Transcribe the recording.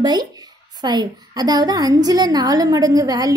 By 5, அதாவது 5ல் 4 மடங்கு value.